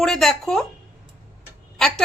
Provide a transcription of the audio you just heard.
করে দেখো একটা।